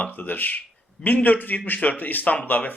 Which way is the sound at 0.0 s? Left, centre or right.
Left.